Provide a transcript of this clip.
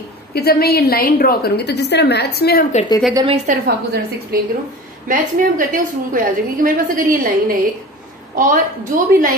कि जब मैं ये लाइन ड्रॉ करूंगी तो जिस तरह मैथ्स में हम करते थे, अगर मैं इस तरफ आपको जरा से एक्सप्लेन करूं, मैथ्स में हम करते हैं उस रूल को याद रखें कि मेरे पास अगर ये लाइन है एक, और जो भी लाइन।